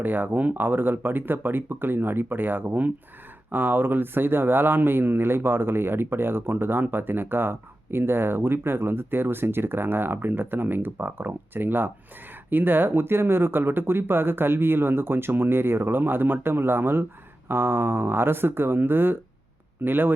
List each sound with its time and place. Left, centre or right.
0.0 s speech: right